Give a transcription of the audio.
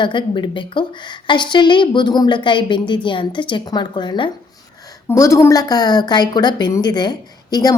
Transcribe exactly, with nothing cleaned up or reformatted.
ಆಗಕ್ಕೆ ಬಿಡಬೇಕು. ಅಷ್ಟರಲ್ಲಿ ಬೂದುಗುಂಬಳಕಾಯಿ ಬೆಂದಿದೆಯಾ ಅಂತ ಚೆಕ್ ಮಾಡ್ಕೊಳ್ಳೋಣ. ಬೂದುಗುಂಬಳಕಾಯಿ ಕೂಡ ಬೆಂದಿದೆ. ಈಗ.